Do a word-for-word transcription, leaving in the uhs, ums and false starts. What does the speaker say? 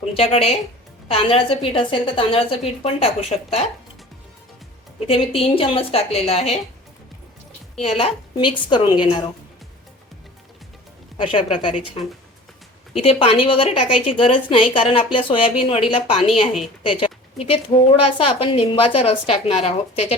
तुमच्याकडे तांदळाचं पीठ असेल तर तांदळाचं पीठ पण टाकू शकता. इथे मी तीन चम्मच टाकलेलं आहे. याला मिक्स करून घेणार आहोत अशा प्रकारे छान. इथे पाणी वगैरे टाकायची गरज नाही, कारण आपल्या सोयाबीन वडीला पाणी आहे त्याच्या. इथे थोडासा आपण लिंबाचा रस टाकणार आहोत. त्याच्या.